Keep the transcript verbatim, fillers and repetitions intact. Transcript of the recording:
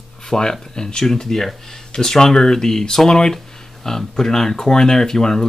fly up and shoot into the air. The stronger the solenoid, um, put an iron core in there if you want to really